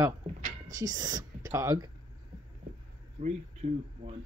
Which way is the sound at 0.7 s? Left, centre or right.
Centre.